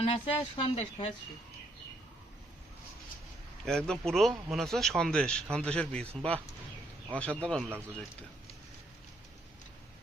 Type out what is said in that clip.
মনে হচ্ছে সন্দেশ খাচ্ছি। একদম পুরো মনে হচ্ছে সন্দেশ, সন্দেশের পিস। বাহ, অসাধারণ লাগছে দেখতে।